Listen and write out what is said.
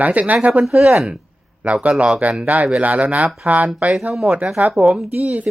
หลังจากนั้นครับเพื่อนๆ เราก็รอกันได้เวลาแล้วนะ ผ่านไปทั้งหมดนะครับผม